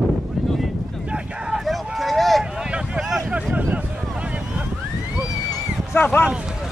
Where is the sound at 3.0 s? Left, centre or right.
Centre.